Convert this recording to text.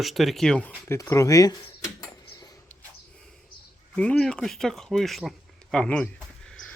Штирків під круги. Ну, якось так вийшло. А, ну і.